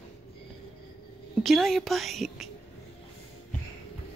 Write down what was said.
Get on your bike.